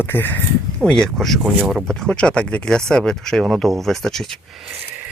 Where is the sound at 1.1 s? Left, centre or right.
Centre.